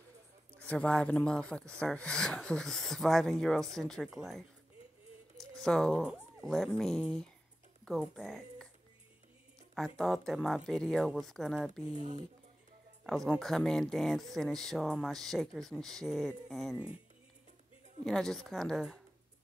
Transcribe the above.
Surviving the motherfucking surface. Surviving Eurocentric life. So let me go back. I thought that my video was gonna be, I was gonna come in dancing and show all my shakers and shit and, you know, just kind of.